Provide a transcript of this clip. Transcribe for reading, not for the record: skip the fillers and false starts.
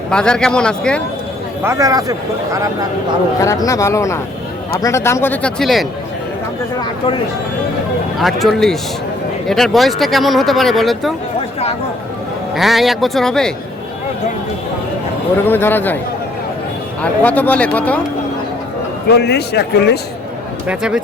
বাজার কেমন আজকে? বাজার আছে খুব খারাপ না, ভালো। খারাপ না, ভালো না। আপনারটার দাম কত চাচ্ছিলেন? দাম চাইছিল 48। 48। এটার বয়সটা কেমন হতে পারে বলেন তো? বয়সটা আগর। হ্যাঁ, এই এক বছর হবে ওরকমই ধরা যায়। আর কত বলে, কত? 40, 41। বেচা।